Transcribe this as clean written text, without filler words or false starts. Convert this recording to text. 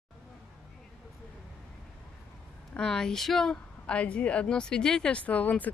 А еще одно свидетельство в